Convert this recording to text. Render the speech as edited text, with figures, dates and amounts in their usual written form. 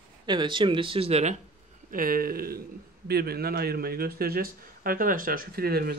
Evet, şimdi sizlere birbirinden ayırmayı göstereceğiz. Arkadaşlar, şu fidelerimizi